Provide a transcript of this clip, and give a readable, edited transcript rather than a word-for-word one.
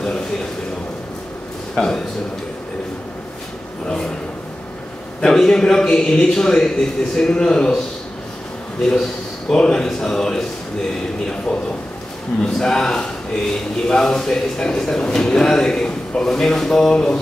Fotografías, pero eso es lo que tenemos por ahora, ¿no? También yo creo que el hecho de ser uno de los coorganizadores de Mirafoto nos ha llevado esta continuidad de que por lo menos todos los